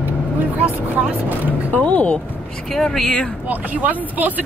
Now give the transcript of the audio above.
He went across the crosswalk. Oh, scary. Well, he wasn't supposed to.